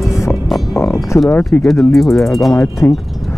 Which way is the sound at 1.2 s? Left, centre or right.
Left.